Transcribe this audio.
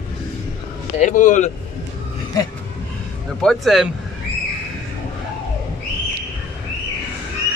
Hej, Bull. No pojď sem.